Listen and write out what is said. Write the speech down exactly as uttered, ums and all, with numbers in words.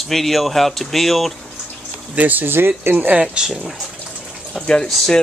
Video how to build. This is it in action. I've got it set.